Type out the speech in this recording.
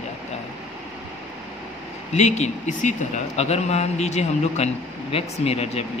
जाता है। लेकिन इसी तरह अगर मान लीजिए हम लोग कन्वेक्स मिरर जब